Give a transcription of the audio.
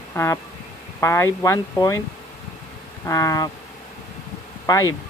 5, 1.5.